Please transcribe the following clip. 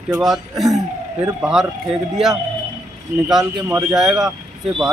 के बाद फिर बाहर फेंक दिया, निकाल के मर जाएगा से बाहर।